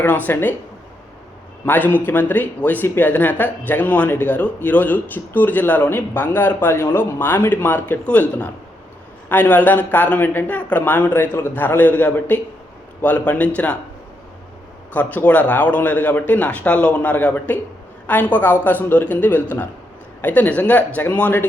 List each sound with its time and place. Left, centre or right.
0.0 s speech: left
1.6 s speech: left
14.9 s speech: centre